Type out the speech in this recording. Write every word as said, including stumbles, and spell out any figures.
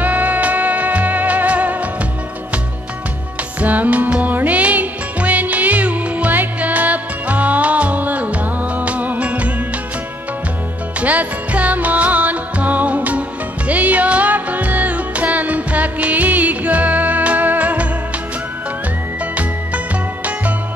Some morning when you wake up all alone, just come on home to your blue Kentucky girl.